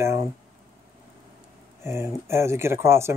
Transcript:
Down. And as you get across them,